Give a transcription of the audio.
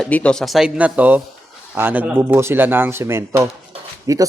Dito sa side na to, nagbubuo sila ng semento. Dito.